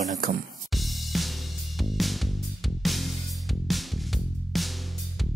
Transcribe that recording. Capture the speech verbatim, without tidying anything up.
வணக்கம்.